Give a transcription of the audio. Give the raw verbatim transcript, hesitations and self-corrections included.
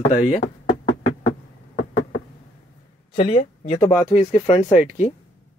है ये। चलिए, ये तो बात हुई इसके फ्रंट साइड की।